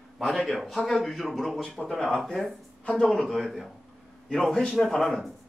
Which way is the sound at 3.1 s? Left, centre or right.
Centre.